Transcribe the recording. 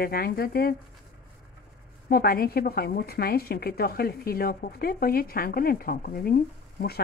رنگ داده. ما برای اینکه بخوایم مطمئن شیم که داخل فیله پخته، با یه چنگال امتحان کنیم. ببینید.